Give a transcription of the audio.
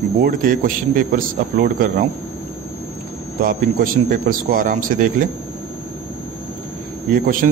Board के question papers upload कर रहा हूँ, तो आप इन क्वेश्चन पेपर्स को आराम से देख लें। ये क्वेश्चन।